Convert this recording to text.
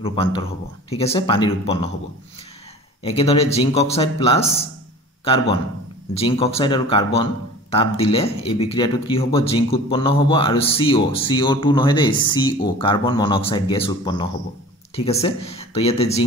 ৰূপান্তৰ হ'ব, ঠিক আছে, পানীৰ উৎপন্ন হ'ব। একেদৰে zinc oxide plus carbon, zinc oxide আৰু কাৰ্বন তাপ দিলে এই বিক্ৰিয়াটোত কি হ'ব? জিংক উৎপন্ন হ'ব আৰু CO, CO2 নহয় দেই, CO, carbon monoxide gas উৎপন্ন হ'ব, ঠিক আছে। তো ইয়াতে জিংক।